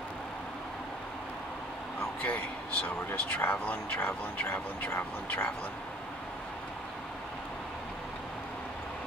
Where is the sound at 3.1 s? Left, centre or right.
Left.